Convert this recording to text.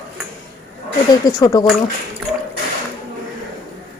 এটা একটু ছোট করব।